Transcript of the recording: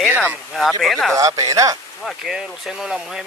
Pena, me da pena. ¿Te da pena? No, es que los senos de la mujer.